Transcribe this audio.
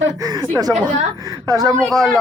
Nasa mukha lang.